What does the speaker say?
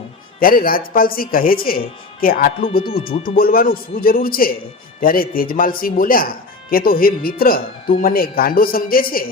ત્યારે રાજપાલસિંહ કહે છે કે આટલું બધું જૂઠ બોલવાનું શું જરૂર છે? ત્યારે તેજમાલસિંહ બોલ્યા કે તો હે મિત્ર, તું મને ગાંડો સમજે છે?